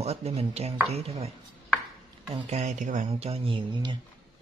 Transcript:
Ít để mình trang trí đó các bạn. Ăn cay thì các bạn cho nhiều như nha.